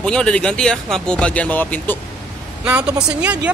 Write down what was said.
Lampunya udah diganti ya, lampu bagian bawah pintu. Nah, untuk mesinnya dia